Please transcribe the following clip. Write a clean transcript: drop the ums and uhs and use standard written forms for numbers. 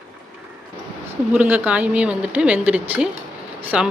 முருங்கைக்காயுமே வந்துட்டு வெந்துடுச்சு.